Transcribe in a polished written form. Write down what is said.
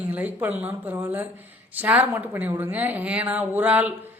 நீங்கள் லைக் பண்ணலான்னு பரவாயில்ல, ஷேர் மட்டும் பண்ணி விடுங்க. ஏன்னா ஒரு ஆள்.